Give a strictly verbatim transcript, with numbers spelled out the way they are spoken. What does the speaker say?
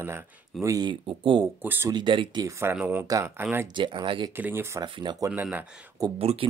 Na n'o ye u ko ko solidarité, fara ɲɔgɔn kan, an ka jɛ an ka kɛ kelen ye farafinna kɔnɔna na, ko Burukina.